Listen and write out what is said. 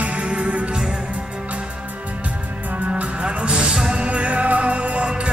Her again. I know somewhere I'll walk.